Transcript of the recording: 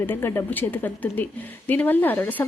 విధంగా డబ్బు చేతికందుతుంది. దీనివల్ల రుణ